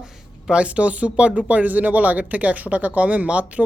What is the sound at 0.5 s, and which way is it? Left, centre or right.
Speech, right.